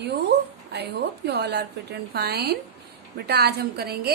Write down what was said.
You? I hope you all are fit and fine. बेटा आज हम करेंगे।